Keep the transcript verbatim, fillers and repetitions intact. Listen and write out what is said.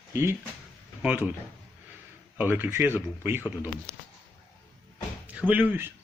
І отут. Але ключі я забув, поїхав додому. Хвилююсь.